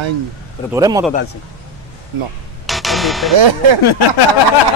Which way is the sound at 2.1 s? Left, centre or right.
Right.